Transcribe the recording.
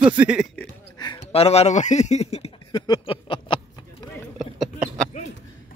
Si para ba?